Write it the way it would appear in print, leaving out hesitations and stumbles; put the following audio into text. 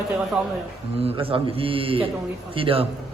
เจอก็ซ้อมเลย ก็ซ้อมอยู่ที่ เกียรติทรงฤทธิ์ ที่เดิม